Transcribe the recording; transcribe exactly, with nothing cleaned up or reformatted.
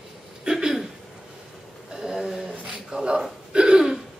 Kolor.